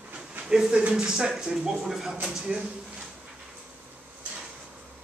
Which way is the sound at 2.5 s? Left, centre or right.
Right.